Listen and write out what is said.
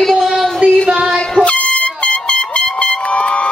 Levi.